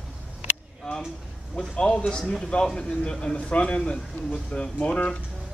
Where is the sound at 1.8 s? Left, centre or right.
Left.